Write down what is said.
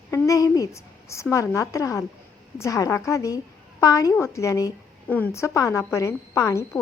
नेहमीच स्मरणात राहाल. झाडाखाली पाणी ओतल्याने उंच पानापर्यंत पाणी.